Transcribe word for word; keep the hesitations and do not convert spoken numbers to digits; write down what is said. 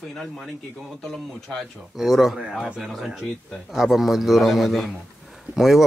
Final, manín, Kiko con todos los muchachos. Duro. Papi, no son chistes. Ah, pues muy duro, muy duro. Muy.